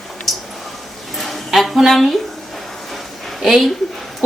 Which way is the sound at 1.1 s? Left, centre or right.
Centre.